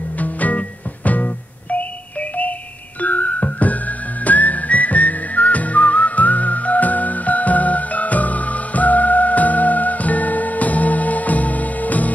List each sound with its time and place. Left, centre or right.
0.2 s music: left